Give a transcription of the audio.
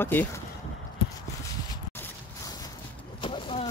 Aqui.